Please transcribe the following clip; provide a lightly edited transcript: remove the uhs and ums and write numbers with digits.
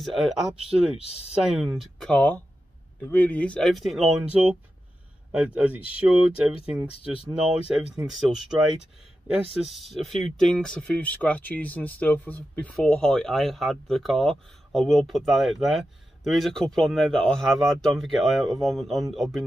It's an absolute sound car. It really is. Everything lines up as it should. Everything's just nice. Everything's still straight. Yes, there's a few dinks, a few scratches and stuff before I had the car. I will put that out there. There is a couple on there that I have had. Don't forget, I've been